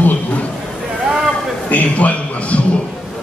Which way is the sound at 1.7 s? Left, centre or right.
Left.